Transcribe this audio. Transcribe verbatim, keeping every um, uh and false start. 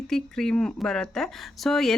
ರೀತಿ ಕ್ರೀಮ್ ಬರುತ್ತೆ. ಸೊ.